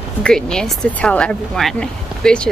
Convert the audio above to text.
Good news to tell everyone, which